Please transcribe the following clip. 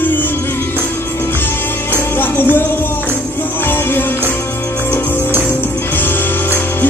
Me like a well-watered garden.